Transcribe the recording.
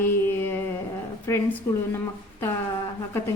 ಫ್ರೆಂಡ್ಸ್ಗಳು, ನಮ್ಮ ಅಕ್ಕ.